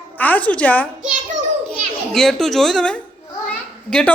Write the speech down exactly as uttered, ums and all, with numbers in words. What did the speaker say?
આ શું છે? આ ગેટું જોયું તમે? ગેટો.